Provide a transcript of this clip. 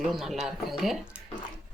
நல்லா இருக்குங்க.